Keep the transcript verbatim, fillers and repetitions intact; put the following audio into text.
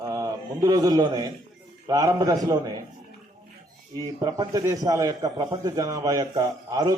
ముందు రోజుల్లోనే, ప్రారంభ దశలోనే ఈ ప్రపంచ దేశాల యొక్క, ప్రపంచ జనాభా యొక్క ఆరోగ్య.